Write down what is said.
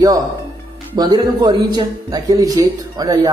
E ó, bandeira do Corinthians, daquele jeito. Olha aí.